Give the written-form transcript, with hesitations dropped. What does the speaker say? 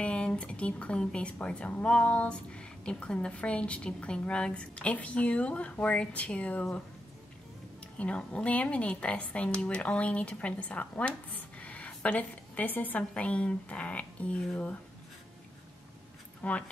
Deep clean baseboards and walls, deep clean the fridge, deep clean rugs. If you were to, you know, laminate this, then you would only need to print this out once. But if this is something that you want